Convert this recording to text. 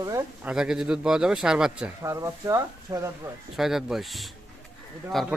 আধা কেজি দুধ পাওয়া যাবে, ষাঁড় বাচ্চা। ষাঁড় বাচ্চা, 6 দাঁত বয়স। 6 দাঁত বয়স। তারপর।